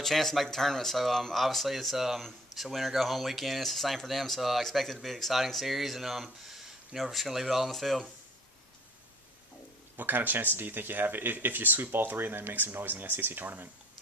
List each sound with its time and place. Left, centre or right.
0.0 s speech: centre
9.9 s speech: right